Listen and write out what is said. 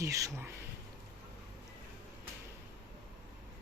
Дійшла.